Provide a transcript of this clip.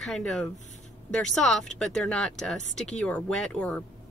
They're soft, but they're not sticky or wet or